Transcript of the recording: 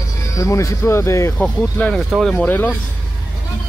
El municipio de Jojutla, en el estado de Morelos.